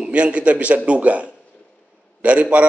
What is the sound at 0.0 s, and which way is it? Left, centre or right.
A man's voice, right.